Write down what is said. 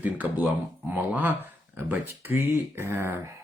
Дитинка була мала, батьки.